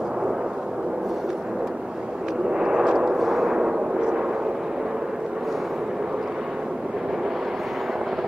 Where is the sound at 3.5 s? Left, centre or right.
Right.